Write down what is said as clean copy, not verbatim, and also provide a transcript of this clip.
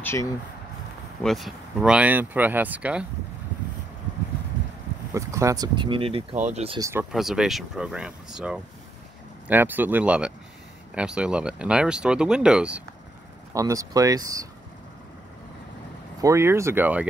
Teaching with Ryan Prohaska with Clatsop Community College's Historic Preservation Program. So, absolutely love it. Absolutely love it. And I restored the windows on this place 4 years ago, I